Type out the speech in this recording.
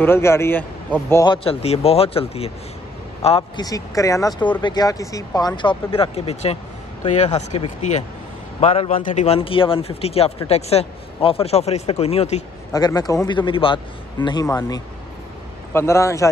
खूबसूरत गाड़ी है और बहुत चलती है, बहुत चलती है। आप किसी करियाना स्टोर पे क्या किसी पान शॉप पे भी रख के बेचें तो ये हंस के बिकती है। बहरहाल 131 की या 150 की आफ्टर टैक्स है। ऑफ़र शॉफर इस पर कोई नहीं होती। अगर मैं कहूँ भी तो मेरी बात नहीं माननी। 15।